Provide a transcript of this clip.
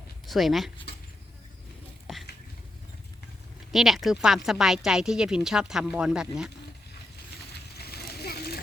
สวยไหม นี่แหละคือความสบายใจที่ยายพินชอบทำบอลแบบเนี้ย